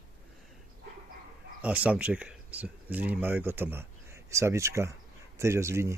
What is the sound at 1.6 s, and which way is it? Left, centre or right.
Speech, centre.